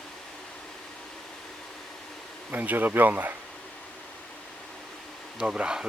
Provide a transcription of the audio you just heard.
Będzie robione. Dobra.